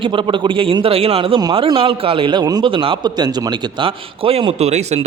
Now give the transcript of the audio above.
புறப்படக்கூடிய இந்த ரயிலானது மறுநாள் காலையில் 9:45 மணிக்கு தான் கோயமுத்தூரை சென்று